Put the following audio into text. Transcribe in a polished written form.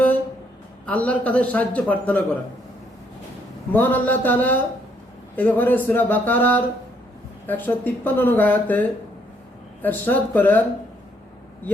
আল্লাহর কাছে সাহায্য প্রার্থনা করা। মহান আল্লাহ তাআলা এ ব্যাপারে সূরা বাকারার 153 নং আয়াতে এরশাদ করেন।